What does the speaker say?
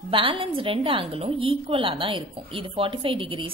Balance ரெண்டு ஆங்கிளும் ஈக்குவலாக தான் இருக்கும். இது 45 டிகிரிஸ்.